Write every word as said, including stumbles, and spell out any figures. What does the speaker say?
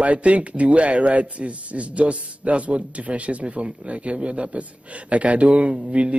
I think the way I write is, is just, that's what differentiates me from like every other person. Like I don't really.